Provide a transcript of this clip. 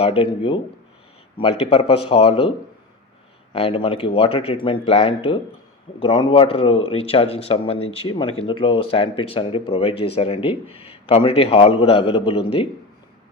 Garden view, multipurpose hall and మనకి water treatment plant, ground water recharging సంబంధించి మనకి ఇందులో శాండ్ పిట్స్ అనేది ప్రొవైడ్ చేశారండి. కమ్యూనిటీ హాల్ కూడా అవైలబుల్ ఉంది.